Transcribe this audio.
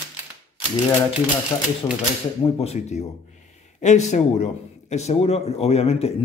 Libera la chimasa, eso me parece muy positivo. El seguro obviamente.